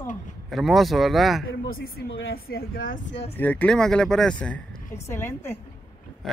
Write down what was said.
Hermoso, ¿verdad? Hermosísimo, gracias, gracias. ¿Y el clima qué le parece? Excelente.